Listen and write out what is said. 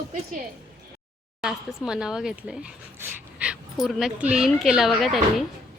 कशी आहे? जास्तच मनावा घेतलंय, पूर्ण क्लीन केला बघा त्यांनी.